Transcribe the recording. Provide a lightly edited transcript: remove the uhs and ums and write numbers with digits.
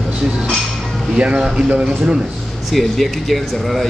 Sí. Y ya nada, y lo vemos el lunes. Sí, el día que quieran cerrar ahí.